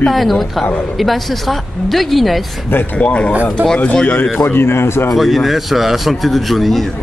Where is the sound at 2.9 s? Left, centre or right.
Left.